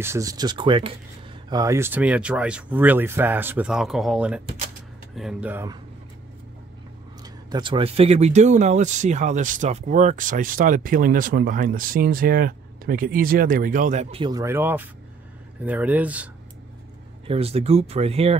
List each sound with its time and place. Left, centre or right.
0.0 s speech: centre
7.4 s speech: centre
17.3 s speech: right